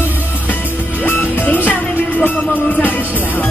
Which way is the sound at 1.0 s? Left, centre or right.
Left.